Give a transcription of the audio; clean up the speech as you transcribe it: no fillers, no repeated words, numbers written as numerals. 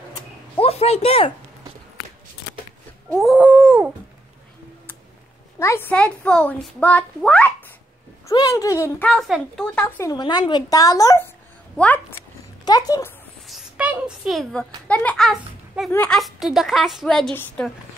Oh, it's right there. Ooh, nice headphones, but what? $300,000, $2,100? What? That's expensive. Let me ask to the cash register.